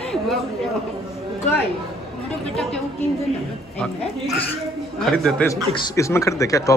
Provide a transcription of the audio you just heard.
गई मेरो बेटा के किन देना। खरीद देते हैं इसमें खरीद दे क्या टॉप?